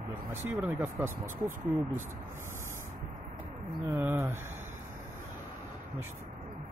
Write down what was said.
Даже на Северный Кавказ, в Московскую область. Значит,